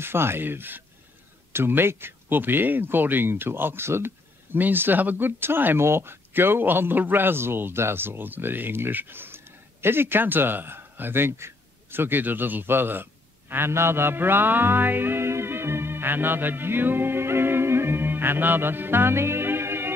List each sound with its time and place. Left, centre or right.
0.0 s speech: right